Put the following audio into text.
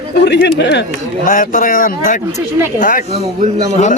না, তোরা থাক থাক।